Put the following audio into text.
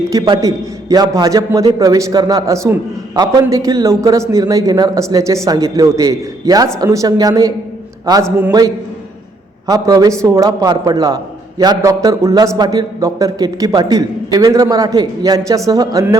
केतकी पाटील या भाजपमध्ये प्रवेश करणार असून आपण देखील लवकरच निर्णय घेणार असल्याचे सांगितले होते. याच अनुषंगाने आज मुंबईत हा प्रवेश सोहळा पार पडला. यात डॉक्टर उल्हास पाटील, डॉक्टर केतकी पाटील, देवेंद्र मराठे यांच्यासह अन्य.